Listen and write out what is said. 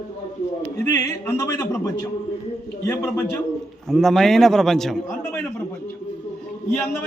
ఇది అందమైన ప్రపంచం. ఏం ప్రపంచం? అందమైన ప్రపంచం. అందమైన ప్రపంచం. ఈ అందమైన.